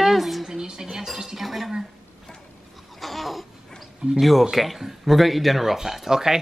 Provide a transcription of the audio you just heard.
And you said yes just to get rid of her. You okay? We're going to eat dinner real fast, okay?